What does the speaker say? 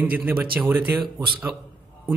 जितने बच्चे हो रहे थे उन।